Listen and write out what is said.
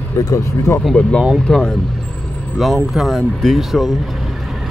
Because we're talking about long time diesel.